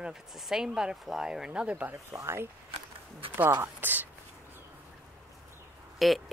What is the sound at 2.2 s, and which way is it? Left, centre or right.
Speech, right.